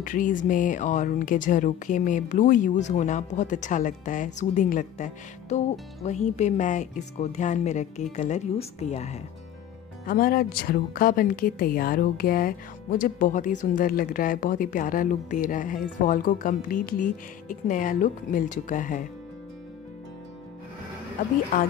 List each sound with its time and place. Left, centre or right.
0.0 s speech: left
21.2 s speech: left